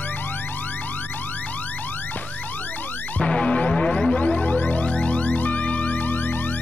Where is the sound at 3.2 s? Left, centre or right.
Left.